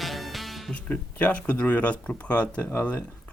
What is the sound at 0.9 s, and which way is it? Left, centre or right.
Speech, centre.